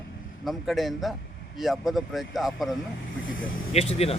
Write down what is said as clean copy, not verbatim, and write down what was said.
ನಮ್ಮ ಕಡೆಯಿಂದ ಈ ಹಬ್ಬದ ಪ್ರಯುಕ್ತ ಆಫರನ್ನು ಬಿಟ್ಟಿದ್ದೇವೆ. ಎಷ್ಟು ದಿನ?